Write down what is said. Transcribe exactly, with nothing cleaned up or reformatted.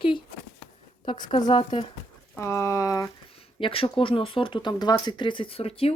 Так сказати. А якщо кожного сорту там двадцять-тридцять сортів,